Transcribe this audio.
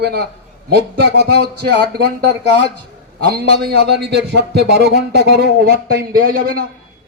না। মোদ্দা কথা হচ্ছে 8 ঘন্টার কাজ আম্বানি আদানিদের স্বার্থে 12 ঘন্টা করো, ওভারটাইম দেওয়া যাবে না।